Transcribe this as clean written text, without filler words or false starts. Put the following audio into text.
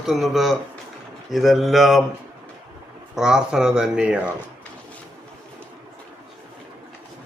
നടത്തുന്നത്, ഇതെല്ലാം പ്രാർത്ഥന തന്നെയാണ്.